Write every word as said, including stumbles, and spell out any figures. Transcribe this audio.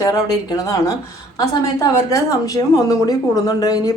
അവിടെ ഇരിക്കണതാണ്. ആ സമയത്ത് അവരുടെ സംശയം ഒന്നും കൂടി കൂടുന്നുണ്ട്. ഇനി.